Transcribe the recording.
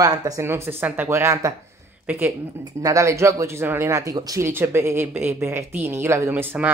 Se non 60-40, perché Nadal e Djokovic ci sono allenati con Cilic e Berrettini, io la vedo messa male.